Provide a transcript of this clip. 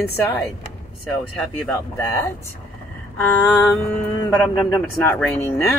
Inside. So I was happy about that. But it's not raining now.